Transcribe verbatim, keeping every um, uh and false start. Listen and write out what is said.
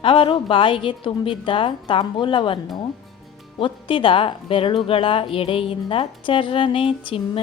ಅವರು ಬಾಯಿಗೆ ತುಂಬಿದ್ದ ತಾಂಬೂಲವನ್ನು ಒತ್ತಿದ ಬೆರಳುಗಳ ಎಡೆಯಿಂದ ಚರ್ರನೆ ಚಿಮ್ಮ.